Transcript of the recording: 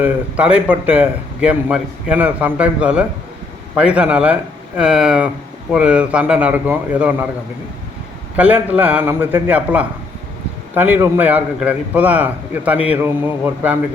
தடைப்பட்ட கேம் மாதிரி. ஏன்னா சம்டைம்ஸ் அதில் பைசானால் ஒரு சண்டை நடக்கும், ஏதோ ஒன்று நடக்கும் அப்படின்னு. கல்யாணத்தில் நம்மளுக்கு தெரிஞ்ச அப்போல்லாம் தனி ரூம்லாம் யாருக்கும் கிடையாது. இப்போ தான் தனி ரூமு ஒரு ஃபேமிலிக்கு.